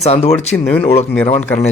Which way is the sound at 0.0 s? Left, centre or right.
Left.